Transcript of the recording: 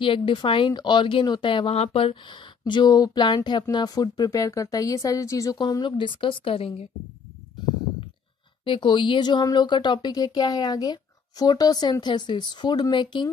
कि एक defined organ होता है, वहाँ पर जो प्लांट है अपना फूड प्रिपेयर करता है। ये सारी चीज़ों को हम लोग डिस्कस करेंगे। देखो ये जो हम लोग का टॉपिक है क्या है आगे, photosynthesis, food making.